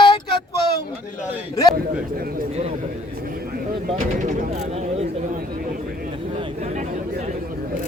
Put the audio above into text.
నాయకత్వం.